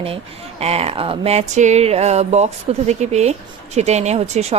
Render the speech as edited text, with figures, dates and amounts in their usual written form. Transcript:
ম্যাচের বক্স কোথা থেকে পেয়ে সেটা এনে হচ্ছে।